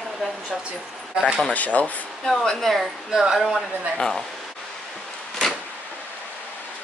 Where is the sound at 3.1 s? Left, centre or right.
Centre.